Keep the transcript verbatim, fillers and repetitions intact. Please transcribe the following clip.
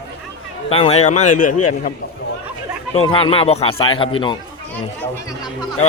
ตั้งไหลกันมาเรื่อยๆเพื่อนครับ ลงท่านมาบ่ขาดสายครับพี่น้องอืม แต่